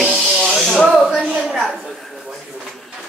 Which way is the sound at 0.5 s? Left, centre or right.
Centre.